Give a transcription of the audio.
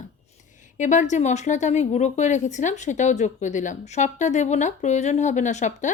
এবার যে মশলাটা আমি গুঁড়ো করে রেখেছিলাম সেটাও যোগ করে দিলাম। সবটা দেবো না, প্রয়োজন হবে না সবটা।